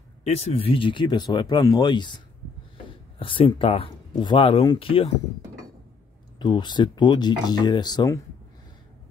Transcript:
Esse vídeo aqui, pessoal, é para nós assentar o varão aqui, ó, do setor de direção.